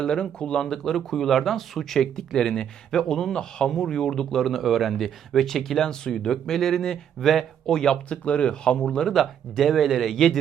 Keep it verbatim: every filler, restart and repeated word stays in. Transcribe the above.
Kullandıkları kuyulardan su çektiklerini ve onunla hamur yoğurduklarını öğrendi ve çekilen suyu dökmelerini ve o yaptıkları hamurları da develere yedirip.